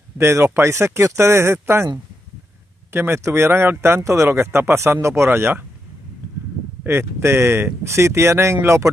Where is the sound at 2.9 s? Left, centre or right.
Right.